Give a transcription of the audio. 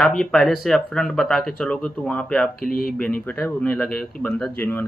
आप ये पहले से अपफ्रंट बता के चलोगे तो वहाँ पे आपके लिए ही बेनिफिट है, उन्हें लगेगा कि बंदा जेन्युइन।